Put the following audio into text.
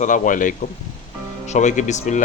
আসসালামু আলাইকুম সবাইকে। বিসমিল্লাহ।